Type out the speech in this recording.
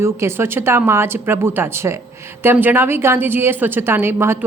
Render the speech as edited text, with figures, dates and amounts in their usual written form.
કે સ્વચ્છતામાં જ પ્રભુતા છે તેમ જણાવી ગાંધીજીએ સ્વચ્છતાને મહત્વ.